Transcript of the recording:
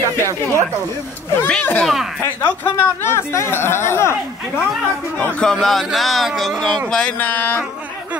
Got that fork on it. Big one. Hey, don't come out now. Stay. Look. Don't come out now, cause we gonna play now.